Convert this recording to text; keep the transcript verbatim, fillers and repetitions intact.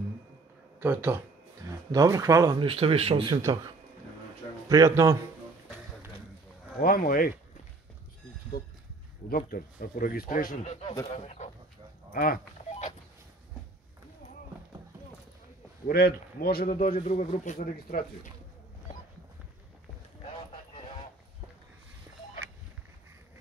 To je to. Dobro, hvala vam, ništa više osim toga. Prijatno. Ovamo, ej. U doktor, a for registration? A. U redu, može da dođe druga grupa za registraciju.